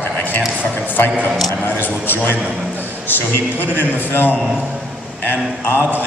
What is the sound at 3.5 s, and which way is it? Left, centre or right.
Speech, left.